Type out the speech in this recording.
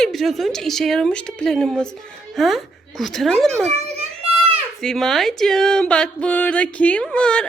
Biraz önce işe yaramıştı planımız. Ha? Kurtaralım mı? Simaycığım bak burada kim var?